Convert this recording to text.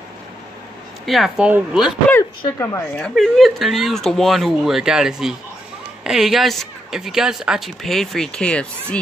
Yeah, for let's play Chicken Miami. Literally is the one who gotta see. Hey, you guys, if you guys actually paid for your KFC.